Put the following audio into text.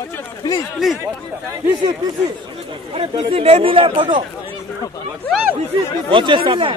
Please please, PC PC, अरे PC नहीं मिला है photo. PC PC नहीं मिला।